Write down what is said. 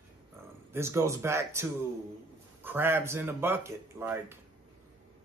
This goes back to crabs in the bucket. Like,